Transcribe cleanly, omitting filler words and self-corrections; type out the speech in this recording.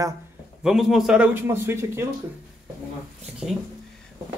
Vamos mostrar a última suíte aqui, Lucas. Vamos lá. Aqui.